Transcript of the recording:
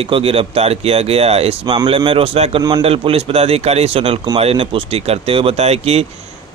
को गिरफ्तार किया गया। इस मामले में रोसड़ा अनुमंडल पुलिस पदाधिकारी सोनल कुमारी ने पुष्टि करते हुए बताया कि।